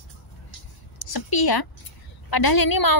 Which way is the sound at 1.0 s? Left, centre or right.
Left.